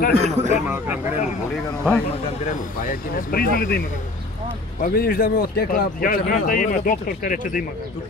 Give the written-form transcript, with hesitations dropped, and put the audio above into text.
Ima gangrenu, boli ga noga, ima gangrenu. Pa ja ti ne Priznali da ima gangrenu. Pa vidiš da me otekla. Ja znam da ima, doktor reče da ima gangrenu.